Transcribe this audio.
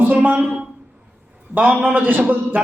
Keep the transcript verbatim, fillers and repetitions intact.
মুসলমান বা অন্যান্য যে সকল।